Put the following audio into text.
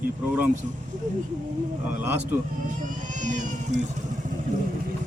ఈ programmes last 2 years.